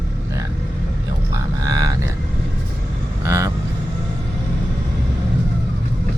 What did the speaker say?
เนี่ยเลี้ยวขวามาเนี่ย ครับ